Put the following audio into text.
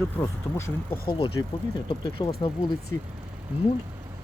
Просто, тому що він охолоджує повітря. Тобто, якщо у вас на вулиці 0,